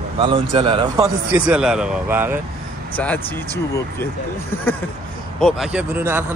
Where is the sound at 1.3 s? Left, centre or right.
Centre.